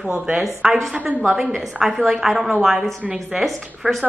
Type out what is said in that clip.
Full of this. I just have been loving this. I feel like I don't know why this didn't exist for so